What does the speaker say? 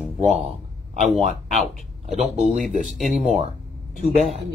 Wrong. I want out. I don't believe this anymore. Too bad.